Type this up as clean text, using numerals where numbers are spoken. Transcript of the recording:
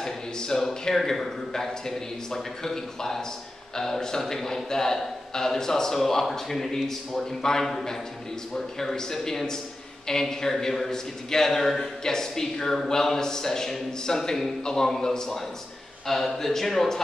Activities, so caregiver group activities like a cooking class or something like that. There's also opportunities for combined group activities where care recipients and caregivers get together, guest speaker, wellness sessions, something along those lines. The general